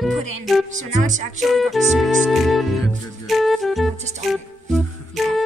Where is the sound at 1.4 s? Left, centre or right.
Centre.